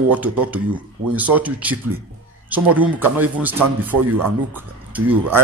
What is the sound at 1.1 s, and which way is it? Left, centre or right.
Speech, centre.